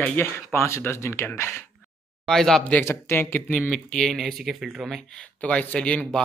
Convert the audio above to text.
चाहिए 5 से 10 दिन के अंदर। गाइस आप देख सकते हैं कितनी मिट्टी है इन एसी के फिल्टरों में। तो गाइस चलिए।